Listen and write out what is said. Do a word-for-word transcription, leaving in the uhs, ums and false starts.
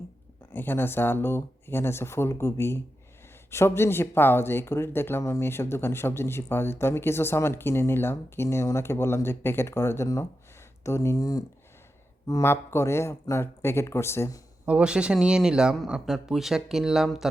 এখানে আছে আলু, এখানে আছে ফুলকপি, সব জিনিসই পাওয়া যায়। একুরেট দেখলাম আমি এসব দোকানে সব জিনিসই পাওয়া যায়। তো আমি কিছু সামান কিনে নিলাম, কিনে ওনাকে বললাম যে প্যাকেট করার জন্য। তো উনি মাপ করে আপনার প্যাকেট করছে। অবশেষে নিয়ে নিলাম আপনার পুঁইশাক কিনলাম। তার।